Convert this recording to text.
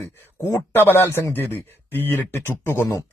കൂട്ടബലാത്സംഗം ചെയ്ത് തീയിലിട്ട് ചുട്ടുകൊന്നു.